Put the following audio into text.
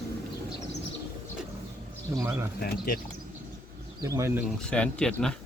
เลขไมล์ละ 170,000 เลขไมล์170,000นะ